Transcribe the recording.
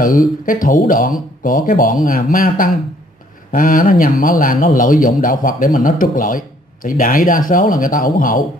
Cái thủ đoạn của cái bọn ma tăng, nó nhằm là nó lợi dụng đạo Phật để mà nó trục lợi, thì đại đa số là người ta ủng hộ.